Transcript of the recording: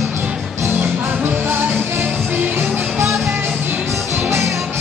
I hope I get to you before they do the way.